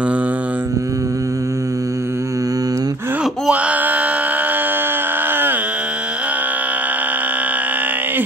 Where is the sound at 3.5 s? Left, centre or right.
Right.